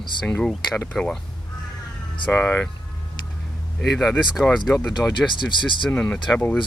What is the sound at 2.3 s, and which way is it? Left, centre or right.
Speech, centre.